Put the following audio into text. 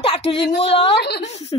Tak dirimu loh.